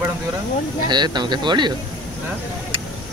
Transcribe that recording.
ହେ, ତମେ ପଡ଼ିବ।